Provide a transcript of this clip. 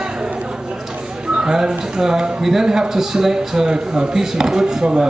And we then have to select a piece of wood from a